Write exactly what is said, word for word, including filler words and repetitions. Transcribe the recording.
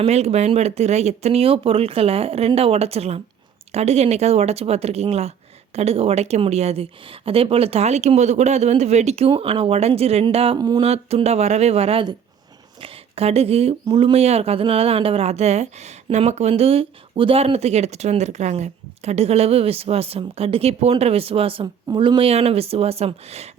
சமையலுக்கு பயன்படுத்துகிற எத்தனையோ பொருட்களை ரெண்டாக உடச்சிடலாம். கடுகு என்னைக்காவது உடச்சி பார்த்துருக்கீங்களா? கடுகை உடைக்க முடியாது. அதே போல் தாளிக்கும் போது கூட அது வந்து வெடிக்கும், ஆனால் உடஞ்சி ரெண்டாக மூணாக துண்டாக வரவே வராது. கடுகு முழுமையாக இருக்கும். அதனால தான் ஆண்டவர் அதை நமக்கு வந்து உதாரணத்துக்கு எடுத்துகிட்டு வந்திருக்கிறாங்க. கடுகளவு விசுவாசம், கடுகை போன்ற விசுவாசம், முழுமையான விசுவாசம்.